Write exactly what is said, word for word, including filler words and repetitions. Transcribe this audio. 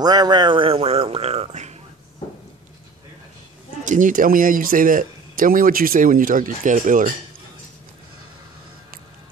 Can you tell me how you say that? Tell me what you say when you talk to your caterpillar.